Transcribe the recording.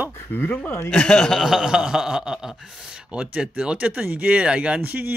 그런 건 아니겠죠. 어쨌든 이게 약간 희귀.